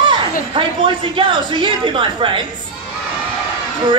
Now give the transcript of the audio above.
Hey, boys and girls, will you be my friends?